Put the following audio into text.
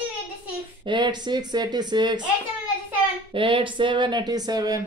86. 8 6 86. 8 7 87. 8 7 87.